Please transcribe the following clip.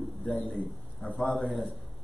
Daily. Our Father has